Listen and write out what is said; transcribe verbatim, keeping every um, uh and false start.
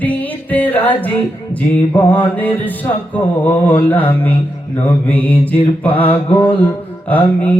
দিতে রাজি জীবনের সকল, আমি নবীজির পাগল, আমি।